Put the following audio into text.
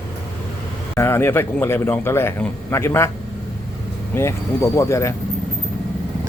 นี่ใส่กุ้งมาเลยไปดองตะแลกน่ากินไหม นี่กุ้งตัวตัวเดียวเลย